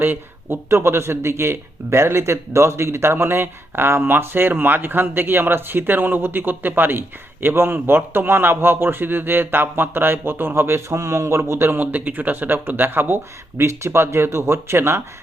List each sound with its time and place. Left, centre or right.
0.0 s speech: right
0.7 s speech: right
3.2 s a man's voice: right
11.8 s speech: right
13.6 s speech: right